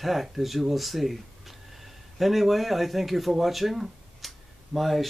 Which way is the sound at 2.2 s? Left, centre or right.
Centre.